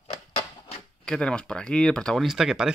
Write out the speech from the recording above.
¿Qué tenemos por aquí? El protagonista que parece